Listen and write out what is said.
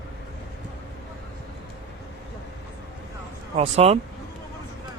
Hasan.